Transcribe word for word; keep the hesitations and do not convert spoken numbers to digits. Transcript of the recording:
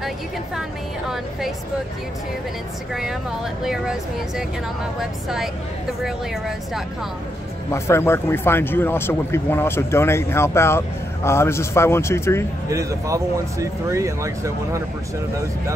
Uh, you can find me on Facebook, YouTube, and Instagram, all at Leah Rose Music, and on my website, the real leah rose dot com. My friend, where can we find you? And also when people want to also donate and help out, uh, is this five oh one c three? It is a five oh one c three, and like I said, one hundred percent of those that